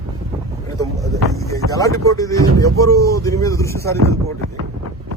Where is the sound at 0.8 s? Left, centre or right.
Centre.